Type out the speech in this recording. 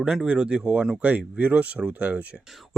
Student વિરોધી હોવાનું કહી વિરોધ શરૂ થયો છે.